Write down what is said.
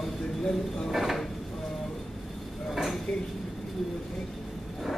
The level of medication that people were taking.